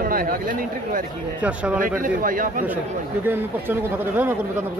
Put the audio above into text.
अगले ने एंट्री करवा रखी है। 400 वाले बैठ दी क्योंकि मैं पर्सन को था मैं कौन बताना।